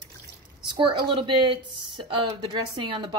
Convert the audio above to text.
Squirt a little bit of the dressing on the